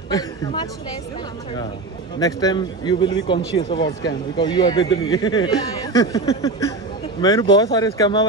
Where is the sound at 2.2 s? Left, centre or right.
Centre.